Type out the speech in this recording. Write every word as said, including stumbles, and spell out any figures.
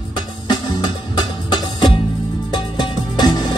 (no speech)